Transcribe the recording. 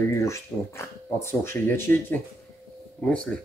Вижу, что подсохшие ячейки мы слегка.